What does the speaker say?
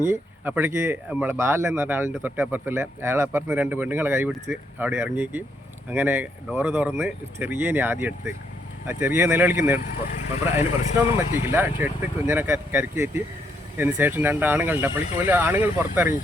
അപ്പോഴേക്ക് നമ്മളെ ബാലൻ എന്ന് പറഞ്ഞ ആളിന്റെ തൊട്ടപ്പുറത്തുള്ള അയാളപ്പുറത്ത് രണ്ട് പെണ്ണുങ്ങളെ കൈപിടിച്ച് അവിടെ ഇറങ്ങിക്ക്. അങ്ങനെ ഡോറ് തുറന്ന് ചെറിയനെ ആദ്യം എടുത്ത്, ആ ചെറിയ നിലവിളിക്കുന്ന എടുത്തപ്പോൾ അപ്പോൾ അതിന് പ്രശ്നമൊന്നും പറ്റിയില്ല. പക്ഷെ എടുത്ത് കുഞ്ഞിനെ കരക്കേറ്റി. അതിന് ശേഷം രണ്ടാണുങ്ങളുണ്ട്. അപ്പോഴേക്ക് പോലെ ആണുങ്ങൾ പുറത്തിറങ്ങി.